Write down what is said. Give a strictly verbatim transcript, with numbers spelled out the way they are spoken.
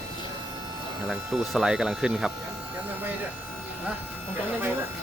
กำลังตู้สไลด์กำลังขึ้นครับ